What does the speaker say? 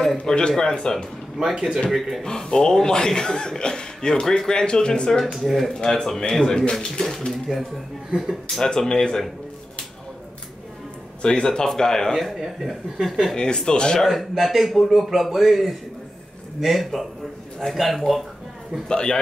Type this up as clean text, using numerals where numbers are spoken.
Or just grandson? My kids are great grand. Oh my God. You have great grandchildren, sir? Yeah. That's amazing. Yeah. That's amazing. So he's a tough guy, huh? Yeah. He's still sharp. Nothing to do problem is nail problem. I can't walk. But yeah.